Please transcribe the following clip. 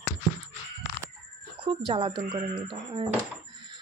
খুব জ্বালাতন করে মেয়েটা।